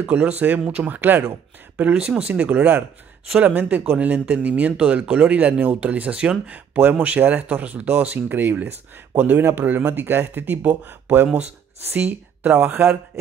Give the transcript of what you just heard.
El color se ve mucho más claro, pero lo hicimos sin decolorar. Solamente con el entendimiento del color y la neutralización podemos llegar a estos resultados increíbles. Cuando hay una problemática de este tipo, podemos sí trabajar.